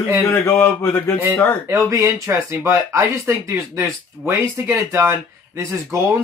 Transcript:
Who's going to go up with a good start? It'll be interesting, but I just think there's ways to get it done. This is Golden